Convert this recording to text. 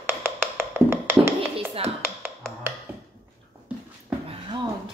You hit some. Uh-huh. Wow.